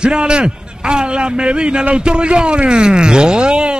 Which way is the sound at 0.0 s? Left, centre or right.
Right.